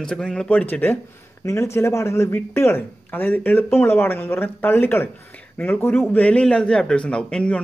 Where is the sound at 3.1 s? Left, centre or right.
Left.